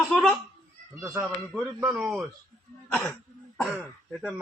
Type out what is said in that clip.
মারবা। মেম্বার সাহেব, আমি গরিব মানুষ। হ্যাঁ, এটা।